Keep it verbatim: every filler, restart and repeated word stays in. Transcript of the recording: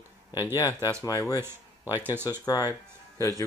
And yeah, that's my wish. Like and subscribe, because you